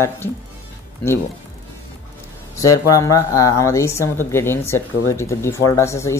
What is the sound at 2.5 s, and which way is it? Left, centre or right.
Speech, centre.